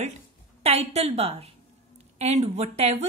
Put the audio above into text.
Title bar, and whatever.